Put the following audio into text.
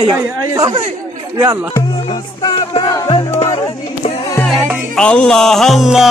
صافي يلا. الله الله.